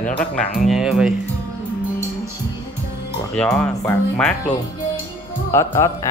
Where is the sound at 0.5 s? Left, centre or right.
Centre.